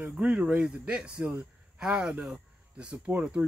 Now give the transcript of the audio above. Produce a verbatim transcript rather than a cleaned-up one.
Agree to raise the debt ceiling high enough to support a three.